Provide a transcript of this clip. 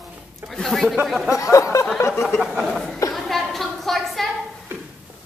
We're covering the Great Depression. You know what that punk Clark said?